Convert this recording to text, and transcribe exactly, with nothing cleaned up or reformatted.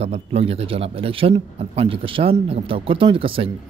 Ban plong ya ka jalap election ban pan jing kershan nagam tau kortong ka seng.